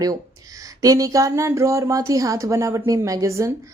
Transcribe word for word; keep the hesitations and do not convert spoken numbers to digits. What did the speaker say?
તેની કારના ડ્રોઅરમાંથી હાથ બનાવટની મેગેઝિન.